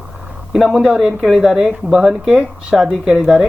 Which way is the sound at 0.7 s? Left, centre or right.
Centre.